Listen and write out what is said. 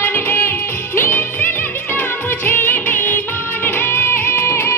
है, नीयत से लगता मुझे ये बेईमान है।